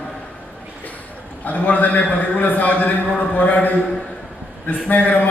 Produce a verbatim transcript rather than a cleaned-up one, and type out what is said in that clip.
അതുപോലെ തന്നെ പ്രതികൂല സാഹചര്യങ്ങളോട് പോരാടി വിസ്മയകരമായ.